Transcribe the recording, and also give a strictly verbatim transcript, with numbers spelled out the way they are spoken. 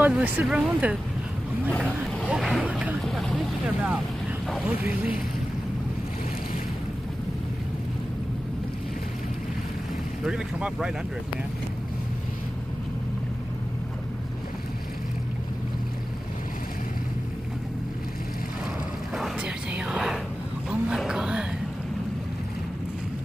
We're surrounded. Oh my god. Oh my god. They got fish in their mouth. Oh really? They're gonna come up right under us, man. There they are. Oh my god.